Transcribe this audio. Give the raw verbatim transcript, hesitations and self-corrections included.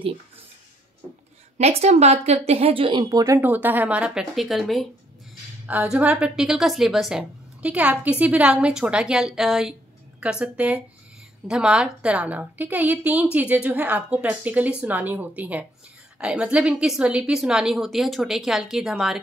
थी। नेक्स्ट हम बात करते हैं जो इम्पोर्टेंट होता है हमारा प्रैक्टिकल में, जो हमारा प्रैक्टिकल का सिलेबस है, ठीक है। आप किसी भी राग में छोटा ख्याल कर सकते हैं, धमार, तराना, ठीक है। ये तीन चीजें जो है आपको प्रैक्टिकली सुनानी होती हैं, मतलब इनकी स्वरलिपि सुनानी होती है, छोटे ख्याल की, धमार।